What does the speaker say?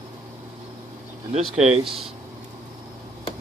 In this case,